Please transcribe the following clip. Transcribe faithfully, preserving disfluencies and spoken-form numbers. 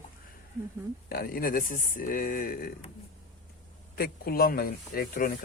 Hı hı. Yani yine de siz e, pek kullanmayın elektronik.